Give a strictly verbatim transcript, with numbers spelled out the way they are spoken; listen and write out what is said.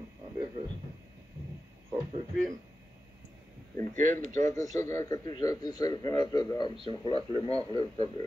הנפש חופפים. אם כן, בתורת הסוד כתוב שארץ ישראל מבחינת אדם, שמחולק למוח, לב, כבד.